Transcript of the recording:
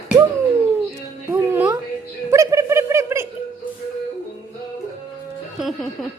அம்மா, இப்படி இப்படி இப்படி இப்படி இப்படி.